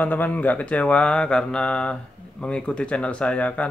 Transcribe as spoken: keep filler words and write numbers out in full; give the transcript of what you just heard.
Teman-teman nggak kecewa karena mengikuti channel saya kan.